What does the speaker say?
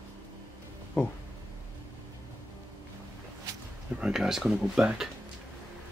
Oh. Alright guys, gonna go back.